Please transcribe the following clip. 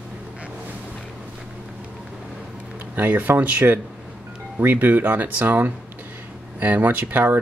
Now your phone should reboot on its own, and once you power it